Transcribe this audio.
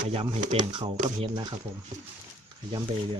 ขยำให้แป้งเข้ากับเห็ดนะครับผม ขยำไปเรื่อย